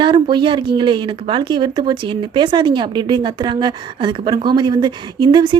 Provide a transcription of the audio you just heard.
எல்லாரும் பொய்யா இருக்கீங்களே, எனக்கு வாழ்க்கையை வெறுத்து போச்சு, என்ன பேசாதீங்க அப்படி இப்படின்னு கத்துறாங்க. அதுக்கப்புறம் கோமதி வந்து இந்த விஷயத்தை